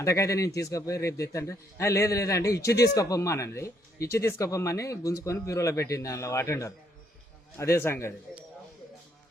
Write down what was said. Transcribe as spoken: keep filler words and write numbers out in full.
అంతకైతే నేను తీసుకుపోయి రేపు తెత్తంటే, "ఆ, లేదు లేదంటే ఇచ్చి తీసుకోపమ్మా అన్నది. ఇచ్చి తీసుకోపమ్మని గుంజుకొని బీరువాలో పెట్టింది దానిలో అటెండర్. అదే సంగతి.